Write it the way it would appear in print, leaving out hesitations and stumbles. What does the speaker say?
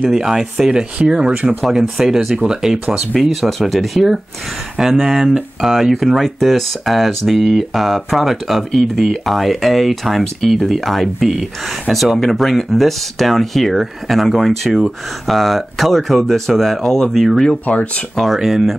To the I theta here, and we're just going to plug in theta is equal to a plus b, so that's what I did here. And then you can write this as the product of e to the IA times e to the IB. And so I'm going to bring this down here, and I'm going to color code this so that all of the real parts are in